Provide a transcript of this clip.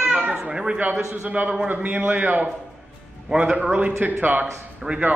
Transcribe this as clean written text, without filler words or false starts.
What about this one? Here we go. This is another one of me and Leo. One of the early TikToks. Here we go.